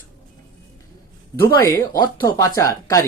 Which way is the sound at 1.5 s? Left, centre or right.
Centre.